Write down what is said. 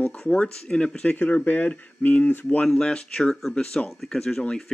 Quartz in a particular bed means one less chert or basalt because there's only